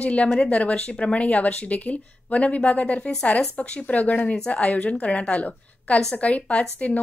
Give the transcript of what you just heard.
जिल्ह्यामध्ये दरवर्षीप्रमाणे यावर्षी देखील वन विभागातर्फे सारस पक्षी प्रगणनेचं आयोजन करण्यात आलं. काल सकाळी 5 ते 9.